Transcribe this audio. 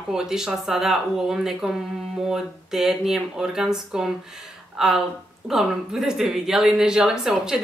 Otišla sada u ovom nekom modernijem, organskom, ali uglavnom budete vidjeli, ne želim se uopće.